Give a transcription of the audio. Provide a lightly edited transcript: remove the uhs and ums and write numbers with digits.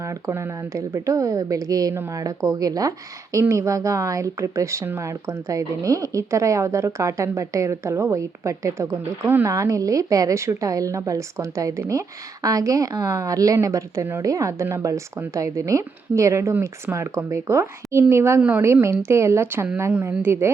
ಮಾಡ್ಕೊಳೋಣ ಅಂತ ಹೇಳ್ಬಿಟ್ಟು ಬೆಳಗ್ಗೆ ಏನು ಮಾಡೋಕ್ಕೋಗಿಲ್ಲ. ಇನ್ನು ಇವಾಗ ಆಯಿಲ್ ಪ್ರಿಪ್ರೇಷನ್ ಮಾಡ್ಕೊತಾ ಇದ್ದೀನಿ. ಈ ಥರ ಯಾವ್ದಾದ್ರು ಕಾಟನ್ ಬಟ್ಟೆ ಇರುತ್ತಲ್ವ, ವೈಟ್ ಬಟ್ಟೆ ತೊಗೊಬೇಕು. ನಾನಿಲ್ಲಿ ಪ್ಯಾರಾಶೂಟ್ ಆಯಿಲ್ನ ಬಳಸ್ಕೊತಾ ಇದ್ದೀನಿ. ಹಾಗೆ ಹರಳೆಣ್ಣೆ ಬರುತ್ತೆ ನೋಡಿ, ಅದನ್ನು ಬಳಸ್ಕೊತಾ ಇದ್ದೀನಿ. ಎರಡು ಮಿಕ್ಸ್ ಮಾಡ್ಕೊಬೇಕು. ಇನ್ನು ಇವಾಗ ನೋಡಿ, ಮೆಂತ್ಯ ಎಲ್ಲ ಚೆನ್ನಾಗಿ ನೆಂದಿದೆ.